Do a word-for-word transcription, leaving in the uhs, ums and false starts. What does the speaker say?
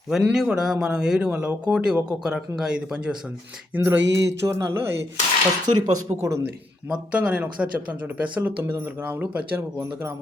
ఇవన్నీ కూడా మనం వేయడం వల్ల ఒక్కొక్కటి ఒక్కొక్క రకంగా ఇది పనిచేస్తుంది. ఇందులో ఈ చూర్ణాల్లో ఈ కస్తూరి పసుపు కూడా ఉంది. మొత్తంగా నేను ఒకసారి చెప్తాను చూడండి. పెసలు తొమ్మిది వందల గ్రాములు, పచ్చెనపప్పు వంద గ్రాములు.